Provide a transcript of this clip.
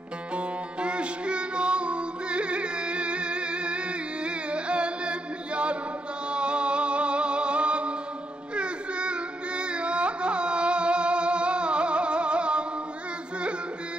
Üç gün oldu elim yardan, üzüldü anam, üzüldü.